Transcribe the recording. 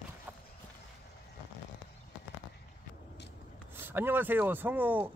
안녕하세요. 성호.